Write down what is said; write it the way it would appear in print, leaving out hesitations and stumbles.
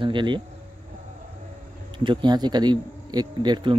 के लिए, जो कि यहाँ से करीब 1-1.5 किलोमीटर।